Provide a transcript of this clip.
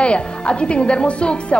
Aqui tem o Dermosuxel,